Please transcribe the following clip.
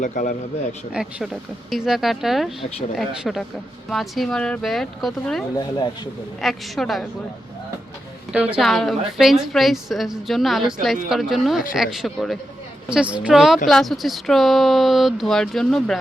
Colour হবে 100। 100 টাকা। Pizza কাটার। 100 টাকা। 100 টাকা। মাছি মারার ব্যাট কত করে? এগুলো হলো 100 করে। 100 টাকা করে। এটা হচ্ছে ফ্রেঞ্চ ফ্রাইস জন্য আলু স্লাইস করার জন্য 100 করে। হচ্ছে স্ট্র প্লাস হচ্ছে স্ট্র ধোয়ার জন্য ব্রাশ।